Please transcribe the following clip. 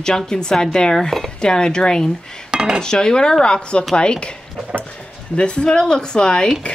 Junk inside there down a drain. I'm going to show you what our rocks look like. This is what it looks like.